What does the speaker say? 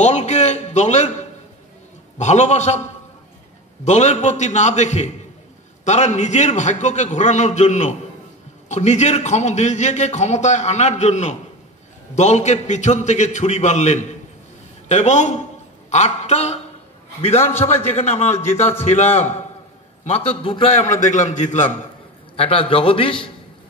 দলকে, দলের ভালোবাসা দলের প্রতি না দেখে তারা নিজের ভাগ্যকে ঘোরানোর জন্য, নিজেকে ক্ষমতায় আনার জন্য দলকে পিছন থেকে ছুরি মারলেন। এবং 8টা বিধানসভায় যেখানে আমরা জেতা ছিলাম, মাত্র 2টায় আমরা দেখলাম জিতলাম, একটা জগদীশ।